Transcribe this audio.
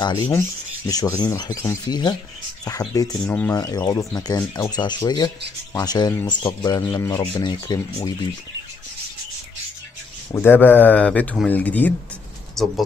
عليهم، مش واخدين راحتهم فيها، فحبيت ان هم يقعدوا في مكان أوسع شوية، وعشان مستقبلا لما ربنا يكرم ويبيضوا. وده بقى بيتهم الجديد. ظبط.